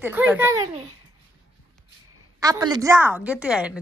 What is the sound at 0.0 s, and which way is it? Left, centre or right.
Speech, centre.